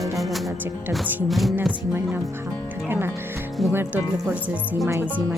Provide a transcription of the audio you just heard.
বেলা যে একটা ঝিমাইনা ঝিমাইনা ভাব থাকে না, ঘুমের তরলে পড়ছে ঝিমাই ঝিমাই।